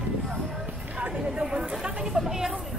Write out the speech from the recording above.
Tatay niyo ba maero?